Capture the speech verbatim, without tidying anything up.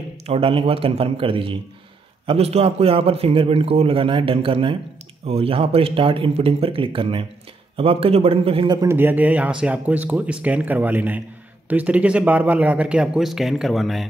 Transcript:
और डालने के बाद कंफर्म कर दीजिए। अब दोस्तों आपको यहाँ पर फिंगरप्रिंट को लगाना है, डन करना है और यहाँ पर स्टार्ट इनपुटिंग पर क्लिक करना है। अब आपके जो बटन पर फिंगरप्रिंट दिया गया है यहाँ से आपको इसको स्कैन करवा लेना है। तो इस तरीके से बार बार लगा करके आपको स्कैन करवाना है।